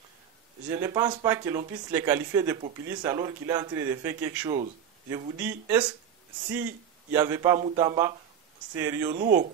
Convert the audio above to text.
Je ne pense pas que l'on puisse le qualifier de populiste alors qu'il est en train de faire quelque chose. Je vous dis, est-ce s'il n'y avait pas Mutamba, serions-nous au